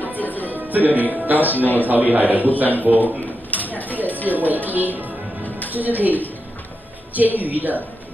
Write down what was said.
这个你刚形容的超厉害的，不粘锅。那这个是唯一，就是可以煎鱼的。